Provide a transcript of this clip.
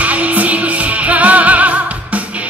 치고 싶어.